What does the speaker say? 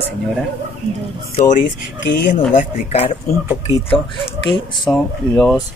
Señora Doris, que ella nos va a explicar un poquito qué son los